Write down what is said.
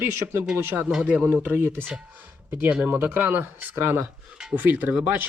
Щоб не було чадного диму, не отруїтися. Під'єднуємо до крана, з крана у фільтр ви бачите.